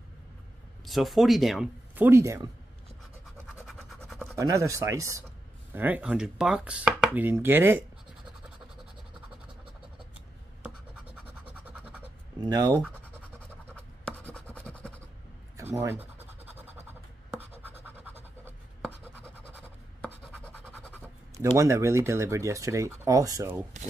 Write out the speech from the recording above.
So 40 down, 40 down. Another slice. All right, 100 bucks. We didn't get it. No. Come on. The one that really delivered yesterday also.